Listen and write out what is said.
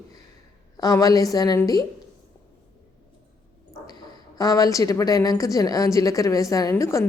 ఆవాలు వేసానండి. ఆవాలు చిటపటైనాక జీలకర్ర వేసానండి.